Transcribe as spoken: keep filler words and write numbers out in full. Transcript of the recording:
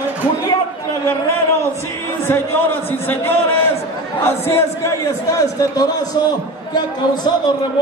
En Juliantla Guerrero, sí, señoras y señores, así es que ahí está este torazo que ha causado revuelo.